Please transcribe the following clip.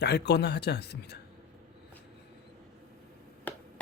얇거나 하지 않습니다.